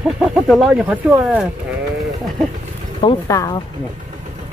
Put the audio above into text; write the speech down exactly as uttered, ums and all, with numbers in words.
Tôi lo nhiều khó chua. Bóng tàu.